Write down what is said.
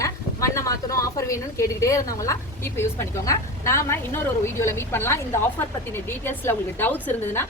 மண்ணை மாற்றணும், ஆஃபர் வேணும்னு கேட்டுக்கிட்டே இருந்தவங்கலாம் இப்போ யூஸ் பண்ணிக்கோங்க. நாம இன்னொரு ஒரு வீடியோல மீட் பண்ணலாம். இந்த ஆஃபர் பத்தின டீட்டெயில்ஸ்ல உங்களுக்கு டவுட்ஸ் இருந்ததுன்னா.